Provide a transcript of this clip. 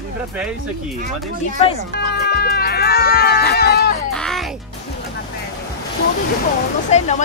Pra pé isso aqui, uma delícia. Faz... Tudo de bom, não sei não.